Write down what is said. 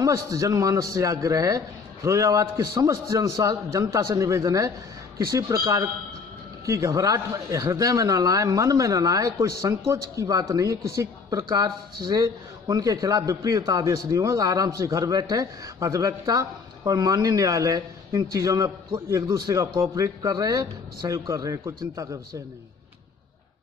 समस्त जनमानस से आग्रह है, फिरोजाबाद की समस्त जनता से निवेदन है, किसी प्रकार की घबराहट हृदय में न लाएं, मन में न लाएं, कोई संकोच की बात नहीं है, किसी प्रकार से उनके खिलाफ विपरीत आदेश नहीं होगा। आराम से घर बैठे, अधिवक्ता और माननीय न्यायालय इन चीज़ों में एक दूसरे का कोऑपरेट कर रहे हैं, सहयोग कर रहे हैं, कोई चिंता का विषय नहीं है।